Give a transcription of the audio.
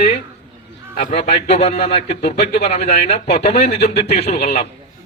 আপনারা ভাগ্যবান না নাকি দুর্ভাগ্যবান আমি জানি না, প্রথমেই নিঝুম দ্বীপ থেকে শুরু করলাম।